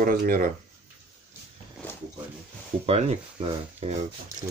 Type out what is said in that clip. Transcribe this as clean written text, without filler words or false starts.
Размера? Купальник. Купальник, да. Я